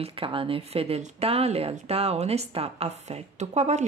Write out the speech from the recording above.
Il cane, fedeltà, lealtà, onestà, affetto. Qua parliamo.